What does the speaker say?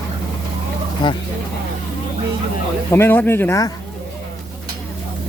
อ่ะ ของแม่โน้ตมีอยู่นะ